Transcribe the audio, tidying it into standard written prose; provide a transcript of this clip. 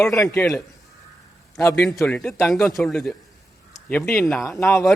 சொல்கிறேன் கேளு அப்படின்னு சொல்லிட்டு தங்கம் சொல்லுது. எப்படின்னா, நான்